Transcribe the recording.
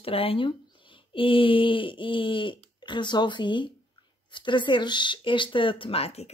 Estranho e resolvi trazer-vos esta temática.